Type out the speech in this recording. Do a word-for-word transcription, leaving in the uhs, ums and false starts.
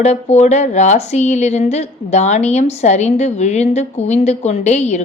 போடப்போட ராசியிலிருந்து தானியம் சரிந்து விழுந்து குவிந்து கொண்டே இருக்கும்.